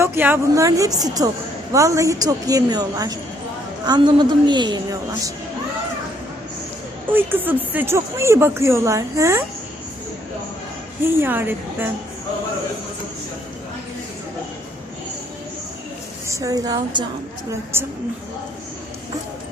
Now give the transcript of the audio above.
Yok ya, bunların hepsi tok. Vallahi tok yemiyorlar. Anlamadım niye yemiyorlar. Uy kızım, size çok mu iyi bakıyorlar? He? Hey yarabbim. Şöyle alacağım, bırakacağım onu.